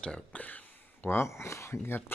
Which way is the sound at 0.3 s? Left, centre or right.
Left.